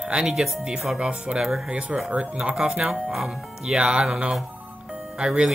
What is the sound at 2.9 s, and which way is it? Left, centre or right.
Speech, centre.